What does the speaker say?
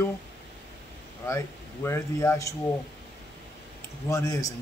All right, where the actual run is. And